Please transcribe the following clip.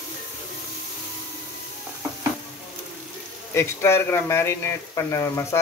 Extra இருக்கிற marinate பண்ண மசாலா.